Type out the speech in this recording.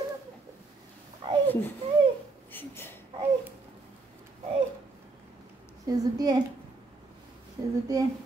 ഷെസുട്ടിയെ, ഷെസുട്ടിയെ.